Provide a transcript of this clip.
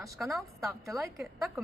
Наш канал, ставте лайки та коментарі.